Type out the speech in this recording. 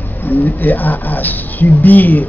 À subir.